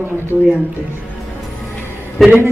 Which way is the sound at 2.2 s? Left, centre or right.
Centre.